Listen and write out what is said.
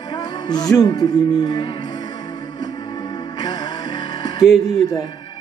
junto de mim. Querida.